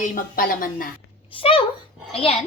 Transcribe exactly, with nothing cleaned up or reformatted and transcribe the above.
Magpalaman na. So, ayan.